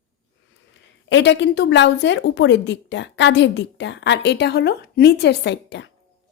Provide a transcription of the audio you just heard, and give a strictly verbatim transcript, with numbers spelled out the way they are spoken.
এটা কিন্তু ব্লাউজের উপরের দিকটা, কাঁধের দিকটা, আর এটা হলো নিচের সাইডটা।